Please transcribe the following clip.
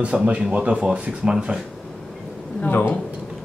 Submerged in water for 6 months, right? No.